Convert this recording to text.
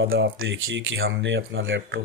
बाद आप देखिए कि हमने अपना लैपटॉप।